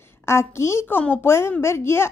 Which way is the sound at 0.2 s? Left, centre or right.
Left.